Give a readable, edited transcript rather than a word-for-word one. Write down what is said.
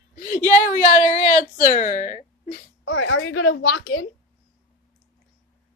Yay, we got our answer! Alright, are you gonna walk in?